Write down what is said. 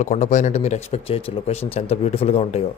కొండపైన అంటే మీరు ఎక్స్పెక్ట్ చేయొచ్చు లొకేషన్స్ ఎంత బ్యూటిఫుల్గా ఉంటాయో.